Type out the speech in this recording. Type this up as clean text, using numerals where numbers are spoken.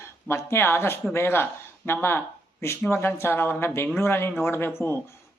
ಮತ್ತೆ ಆದಷ್ಟು ಬೇಗ ನಮ್ಮ ವಿಷ್ಣುವರ್ಧನ್ ಸರ್ ಅವ್ರನ್ನ ಬೆಂಗಳೂರಲ್ಲಿ ನೋಡಬೇಕು.